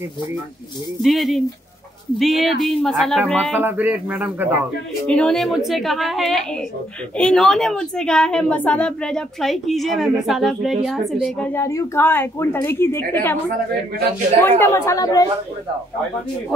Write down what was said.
দিয়ে দিন, দিয়ে দিন मसाला ब्रेड। मसाला ब्रेड मैडम का दाओ। इन्होंने मुझसे कहा है मसाला ब्रेड आप ट्राई कीजिए। मैं मसाला ब्रेड यहाँ से लेकर जा रही हूँ। कहाँ है, কোনটা দেখি, দেখতে কেমন, কোনটা मसाला ब्रेड?